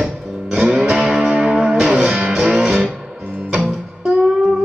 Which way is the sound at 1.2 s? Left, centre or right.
Right.